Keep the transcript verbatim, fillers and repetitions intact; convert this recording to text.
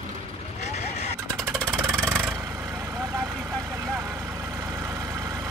(no speech)